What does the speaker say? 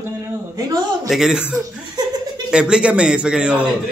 Inodoro. Explíqueme eso, que el inodoro.